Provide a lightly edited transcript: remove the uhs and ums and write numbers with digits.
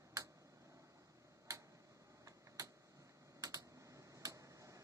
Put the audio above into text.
(no speech)